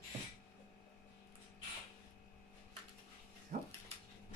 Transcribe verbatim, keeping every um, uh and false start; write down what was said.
Zo.